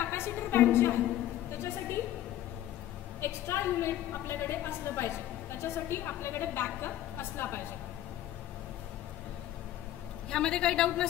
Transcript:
Capacitor bank जे आहे त्याच्यासाठी एक्स्ट्रा युनिट आपल्याकडे असलं पाहिजे, त्याच्यासाठी आपल्याकडे बॅकअप असला पाहिजे. ह्यामध्ये काही डाऊट?